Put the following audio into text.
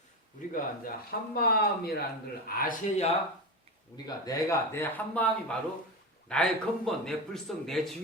우리가 이제 한마음이라는 걸 아셔야 우리가 내가 내 한마음이 바로 나의 근본, 내 불성, 내.